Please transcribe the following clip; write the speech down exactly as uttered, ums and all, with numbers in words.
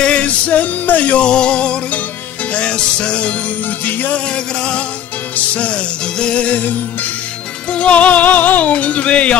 Riqueza maior é a saúde e a graça de Deus. Quando veio.